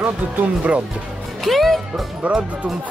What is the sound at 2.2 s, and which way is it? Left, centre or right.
Speech, right.